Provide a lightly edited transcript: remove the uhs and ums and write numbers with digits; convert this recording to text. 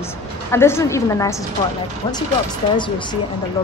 And this isn't even the nicest part. Like, once you go upstairs, you'll see it in the lobby.